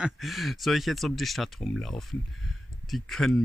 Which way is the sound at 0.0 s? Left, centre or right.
Centre.